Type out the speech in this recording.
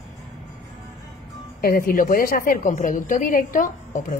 Es decir, lo puedes hacer con producto directo o producto.